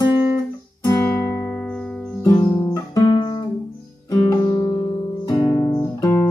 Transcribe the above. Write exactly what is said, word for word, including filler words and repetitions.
(no speech)